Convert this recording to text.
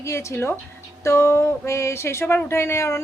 গিয়েছিল, তো সেই সব আর উঠাই নাই। আর।